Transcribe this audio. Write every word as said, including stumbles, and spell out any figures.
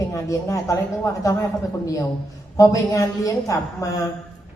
งานเลี้ยงได้ ตอนแรกนึกว่าเขาจะให้เขาไปคนเดียว พอไปงานเลี้ยงกลับมา